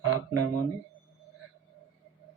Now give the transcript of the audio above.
আপনার মানে?